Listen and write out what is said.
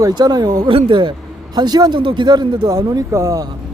있잖아요. 그런데 1시간 정도 기다렸는데도 안 오니까.